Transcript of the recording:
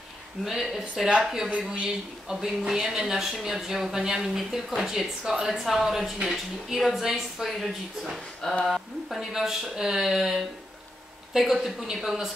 My w terapii obejmujemy naszymi oddziaływaniami nie tylko dziecko, ale całą rodzinę, czyli i rodzeństwo, i rodziców. Ponieważ tego typu niepełnosprawności